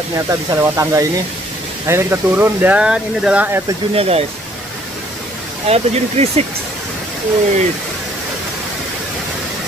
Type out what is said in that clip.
Ternyata bisa lewat tangga ini. Akhirnya kita turun dan ini adalah air terjunnya guys. Air terjun Krisik. Wih.